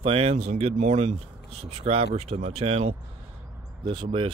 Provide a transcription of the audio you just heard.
Fans, and good morning subscribers to my channel. This will be a